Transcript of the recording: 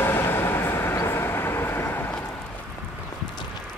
(no speech)